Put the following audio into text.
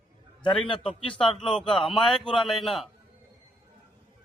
జరిగిన తొక్కిసలాటలో ఒక అమాయకురాలైన.